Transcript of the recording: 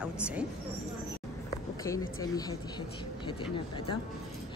او 90. وكاينه ثاني هذه أنا بعدا.